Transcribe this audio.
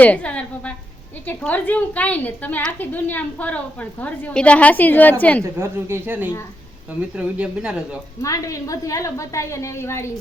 તારા પપ્પા એ કે ઘર જેવું કાંઈ ને, તમે આખી દુનિયામાં ફરો પણ ઘર જેવું એ તો હાસી જ વાત છે ને. ઘર જેવું કઈ છે નહીં. તો મિત્રો, વિડીયો બના રહેજો. માંડવી ને બધું હાલો બતાવીએ ને એવી વાડી.